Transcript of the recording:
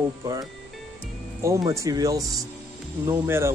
All materials, no matter